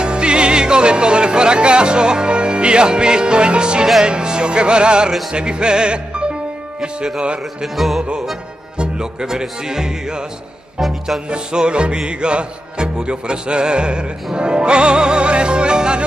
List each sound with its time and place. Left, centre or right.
0.0 s music: right
7.6 s music: centre
8.7 s speech: centre
10.8 s music: centre
11.2 s music: right